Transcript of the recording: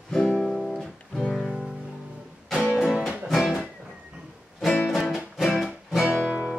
(no speech)